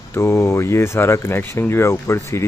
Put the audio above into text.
तो ये सारा कनेक्शन जो है ऊपर सीढ़ी।